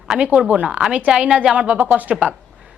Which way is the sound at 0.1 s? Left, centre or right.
Centre.